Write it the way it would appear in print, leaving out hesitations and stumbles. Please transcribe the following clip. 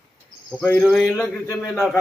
ఒక 20 ఏళ్ల క్రితమే నాకు.